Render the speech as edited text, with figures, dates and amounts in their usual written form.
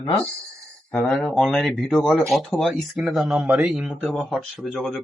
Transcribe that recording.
না, তারা অনলাইনে ভিডিও কলে অথবা স্ক্রিনে দেওয়া নাম্বারে ইমোতে বা হোয়াটসঅ্যাপে যোগাযোগ।